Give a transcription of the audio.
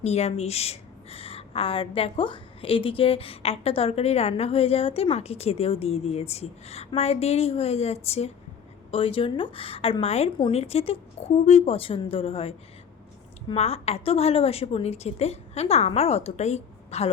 নিরামিষ। আর দেখো এদিকে একটা তরকারি রান্না হয়ে যাওয়াতে মাকে খেতেও দিয়ে দিয়েছি, মায়ের দেরি হয়ে যাচ্ছে ওই জন্য। আর মায়ের পনির খেতে খুবই পছন্দ হয়, মা এত ভালোবাসে পনির খেতে, কিন্তু আমার অতটাই ভালো।